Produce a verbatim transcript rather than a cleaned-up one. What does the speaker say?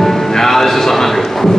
Now this is a hundred.